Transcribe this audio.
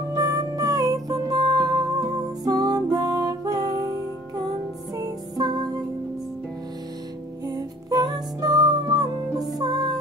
Illuminate the knolls on their vacancy signs. If there's no one beside.